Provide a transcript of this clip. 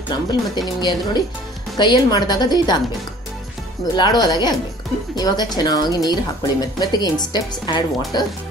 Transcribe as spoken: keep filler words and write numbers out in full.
Crumble. ಮತ್ತು ನಿಮಗೆ ಅದು ನೋಡಿ, ಕೈಯಲ್ಲಿ ಮಾಡಿದಾಗ ಅದು ಇದಾಗಬೇಕು, ಲಾಡು ಆದಾಗೆ ಆಗಬೇಕು. ಇವಾಗ ಚೆನ್ನಾಗಿ ನೀರು ಹಾಕ್ಕೊಳ್ಳಿ ಮೆತ್ತ ಮೆತ್ತಗೆ. In steps add water.